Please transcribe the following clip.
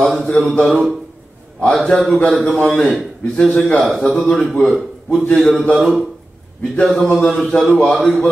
సాధించగలుగుతారు. ఆధ్యాత్మిక కార్యక్రమాలని విశేషంగా శ్రద్ధతోటి పూర్తి చేయగలుగుతారు. విద్యా సంబంధమైన విషయాలు, ఆర్థిక.